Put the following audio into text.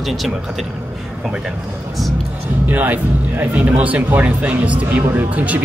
人チームが勝てるように頑張りたいなと思ってます。 I think the most important thing is to be able to contribute.